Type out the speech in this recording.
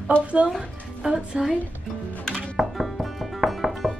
Of them outside.